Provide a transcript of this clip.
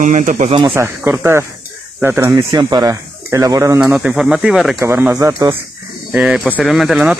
Momento pues vamos a cortar la transmisión para elaborar una nota informativa, recabar más datos. Posteriormente la nota.